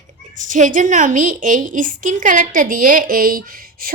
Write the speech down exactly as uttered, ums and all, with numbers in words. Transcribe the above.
সেই জন্য আমি এই স্কিন কালারটা দিয়ে এই।